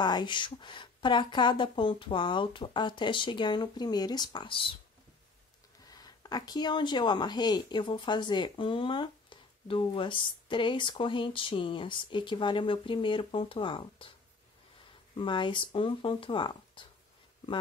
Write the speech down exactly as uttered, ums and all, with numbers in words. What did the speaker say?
Baixo para cada ponto alto até chegar no primeiro espaço. Aqui onde eu amarrei, eu vou fazer uma, duas, três correntinhas, equivale ao meu primeiro ponto alto, mais um ponto alto.